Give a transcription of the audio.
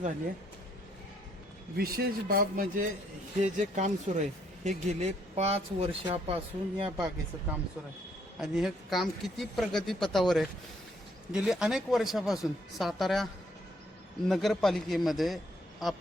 झाली आहे. विशेष बाब म्हणजे हे जे काम सुरू आहे, हे गेले 5 वर्षापासून या बागेचं काम सुरू आहे आणि हे काम किती प्रगतीपथावर आहे. गेले अनेक वर्षापासून सातारा नगरपालिकेमध्ये.